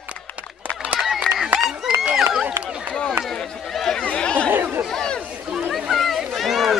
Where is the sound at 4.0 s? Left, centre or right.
Left.